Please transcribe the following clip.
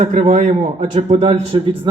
Закриваємо, адже подальше відзначення.